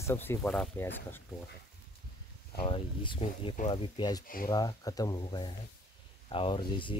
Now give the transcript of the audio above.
सबसे बड़ा प्याज का स्टोर है और इसमें देखो, अभी प्याज पूरा ख़त्म हो गया है और जैसे।